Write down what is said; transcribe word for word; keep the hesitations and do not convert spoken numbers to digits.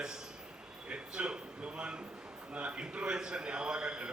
ಹೆಚ್ಚು human intervention ಯಾವಾಗ ಕಡಿಮೆ.